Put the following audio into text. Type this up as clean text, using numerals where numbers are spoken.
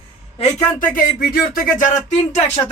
এইখান থেকে এই ভিডিওর থেকে যারা তিনটা একসাথে।